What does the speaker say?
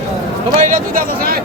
ভাই, এটা দুই দাঁত আছে।